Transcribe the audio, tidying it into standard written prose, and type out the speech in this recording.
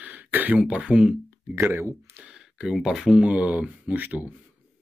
Că e un parfum greu, că e un parfum, nu știu,